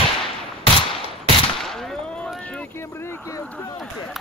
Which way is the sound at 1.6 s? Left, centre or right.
Centre.